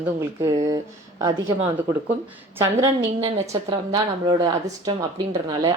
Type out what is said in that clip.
வந்து உங்களுக்கு அதிகமாக வந்து கொடுக்கும். சந்திரன் நின்ன நட்சத்திரம் தான் நம்மளோட அதிர்ஷ்டம் அப்படின்றனால.